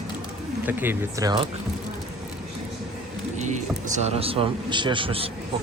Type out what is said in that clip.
Такий вітряк. І зараз вам ще щось.